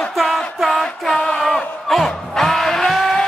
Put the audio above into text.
戦おう。あれ。